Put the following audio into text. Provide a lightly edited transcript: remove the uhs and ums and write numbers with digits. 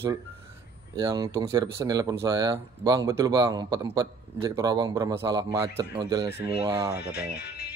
Yang tung servis nelpon saya, "Bang, betul bang, 44 injektor abang bermasalah, macet nozelnya semua," katanya.